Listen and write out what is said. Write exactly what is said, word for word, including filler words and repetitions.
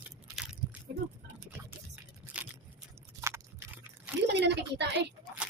Ano? Hindi naman nila nakikita eh.